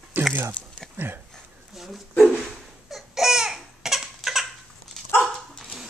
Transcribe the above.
여기 와봐. 네.